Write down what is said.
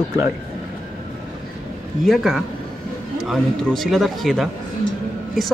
Clave. Y acá, al introducir la tarjeta, esa